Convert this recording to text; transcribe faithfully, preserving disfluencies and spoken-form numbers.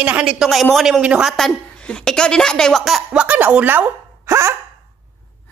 Inahan dito nga imo ni imong ginuhatan. Ikaw din ha, day, wa ka, wa ka na ulaw? Ha?